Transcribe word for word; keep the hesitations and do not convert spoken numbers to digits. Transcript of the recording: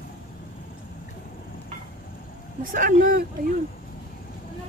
Nasaan na? Ayun.